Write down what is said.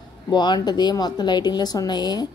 బాగుంటది. మొత్తం లైటింగ్లెస్ ఉన్నాయి.